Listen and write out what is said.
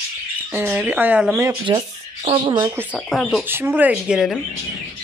Bir ayarlama yapacağız. Ama bunların kursaklar dolu. Şimdi buraya bir gelelim.